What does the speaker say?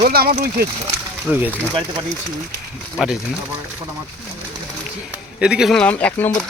বলতে আমার রুই খেয়েছিল। রুই খেয়েছিল। বাড়িতে পাঠিয়েছি। পাঠিয়েছেন। তারপরে কটা মাছ। এদিকে শুনলাম 1 নম্বর।